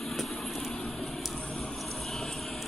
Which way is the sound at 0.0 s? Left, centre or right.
Centre.